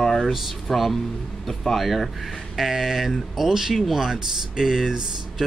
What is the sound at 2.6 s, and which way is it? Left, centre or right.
Speech, centre.